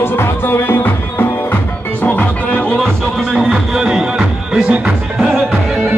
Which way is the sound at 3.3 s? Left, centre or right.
Centre.